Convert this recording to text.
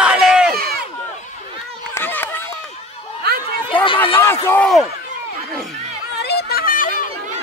¡Toma lazo!